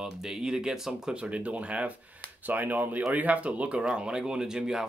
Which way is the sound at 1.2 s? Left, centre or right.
Right.